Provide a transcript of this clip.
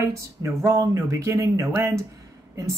No wrong, no beginning, no end.